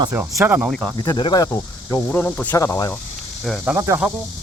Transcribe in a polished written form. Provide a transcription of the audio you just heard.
놨어요. 시야가 나오니까 밑에 내려가야 또 요 우로는 또 시야가 나와요. 예, 난간대 하고.